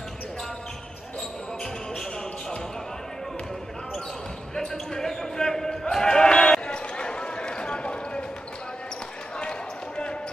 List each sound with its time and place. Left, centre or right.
4.6 s basketball bounce: centre; by 8.3 s left
9.4 s basketball bounce: left